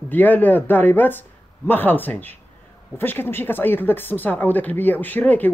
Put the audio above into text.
ديال الضريبات ما خالصينش. وفاش كتمشي كتعيط لذاك السمسار أو داك البياع والشراي.